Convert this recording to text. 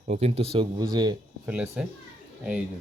ও কিন্তু চোখ বুজে ফেলেছে। এই যে।